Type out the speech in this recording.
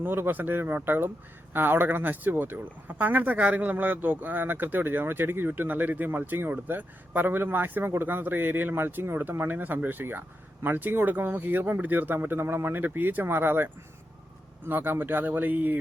90% മുട്ടകളും അവിടെ കിടന്ന് നശിച്ചു പോകത്തേ ഉള്ളൂ. അപ്പോൾ അങ്ങനത്തെ കാര്യങ്ങൾ നമ്മൾ കൃത്യമായിട്ട് ചെയ്യുക. നമ്മുടെ ചെടിക്ക് ചുറ്റും നല്ല രീതിയിൽ മൾച്ചിങ് കൊടുത്ത് പറമ്പിൽ മാക്സിമം കൊടുക്കാവുന്നത്ര ഏരിയയിൽ മൾച്ചിങ് കൊടുത്ത് മണ്ണിനെ സംരക്ഷിക്കുക. മൾച്ചിങ് കൊടുക്കുമ്പോൾ നമുക്ക് ഈർപ്പം പിടിച്ച് നിർത്താൻ പറ്റും, നമ്മുടെ മണ്ണിന്റെ pH മാറാതെ നോക്കാൻ പറ്റും. അതേപോലെ ഈ